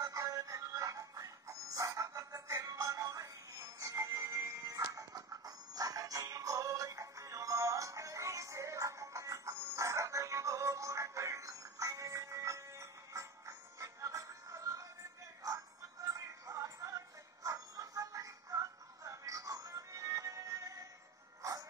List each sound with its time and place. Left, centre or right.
0.0 s music: right